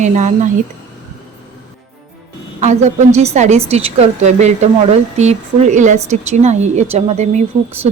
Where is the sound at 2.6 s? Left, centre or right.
Right.